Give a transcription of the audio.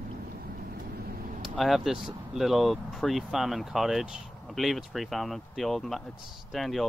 I have this little pre-famine cottage. I believe it's pre-famine. It's there in the old.